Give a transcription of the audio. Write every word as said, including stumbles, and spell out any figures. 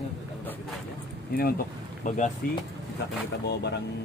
Ini untuk bagasi, misalkan kita bawa barang.